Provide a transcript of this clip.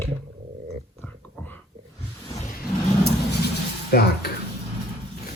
Так, о. Так.